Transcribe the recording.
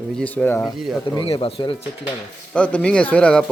သမီးကြီးဆွဲတာသမီးငယ်ပါဆွဲလိုက်ချက်ကြည့်လိုက်မယ်။တော့သမီးငယ်ဆွဲတာက။